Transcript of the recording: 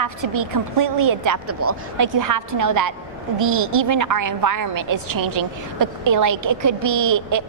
Have to be completely adaptable. Like, you have to know that even our environment is changing. Like, it could be